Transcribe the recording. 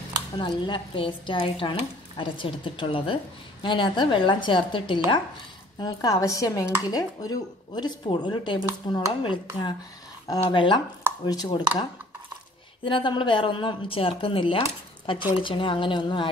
അപ്പോൾ നല്ല പേസ്റ്റായിട്ടാണ് അരച്ചെടുത്തിട്ടുള്ളത്. ഞാനത് വെള്ളം ചേർത്തിട്ടില്ല. നിങ്ങൾക്ക് ആവശ്യമെങ്കിൽ ഒരു ടേബിൾ സ്പൂണോളം വെള്ളം ഒഴിച്ചു കൊടുക്കാം. ഇതിനകത്ത് നമ്മൾ വേറെ ഒന്നും ചേർക്കുന്നില്ല, പച്ച വെളിച്ചെണ്ണയോ അങ്ങനെ ഒന്നും.